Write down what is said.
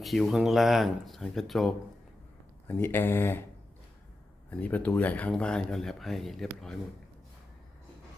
คิวข้างล่างสังกระจก อันนี้แอร์ อันนี้ประตูใหญ่ข้างบ้านก็ wrap ให้เรียบร้อยหมด